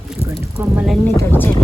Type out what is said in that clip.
ఇదిగోండి కొమ్మలన్నీ తడిచాను.